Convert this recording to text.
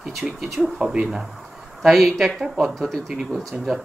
কিছুই কিছু হবে না। তাই এইটা একটা পদ্ধতি তিনি বলছেন।